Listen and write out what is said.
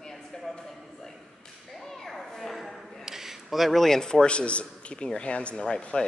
Hands come up and he's like, Well, that really enforces keeping your hands in the right place.